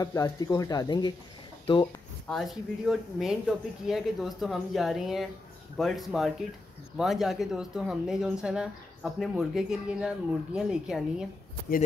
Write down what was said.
Plastic को हटा देंगे। तो आज की video main topic ये है कि दोस्तों हम जा रहे हैं बर्ड्स मार्केट। वहाँ जाके दोस्तों हमने जो सा ना अपने मुर्गे के लिए ना मुर्गियाँ लेके आनी है। ये।